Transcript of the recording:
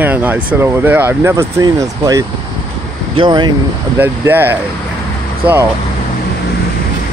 And I sit over there. I've never seen this place during the day. So.